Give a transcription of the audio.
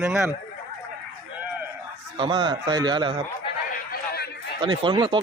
น่วยงาน เข้ามาช่วยเหลือแล้วครับ ตอนนี้ฝนกำลังตก